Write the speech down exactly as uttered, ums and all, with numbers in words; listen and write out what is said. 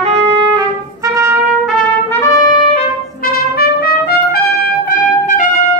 (no speech)